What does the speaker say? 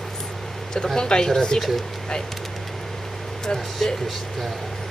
ちょっと今回はい。圧縮した。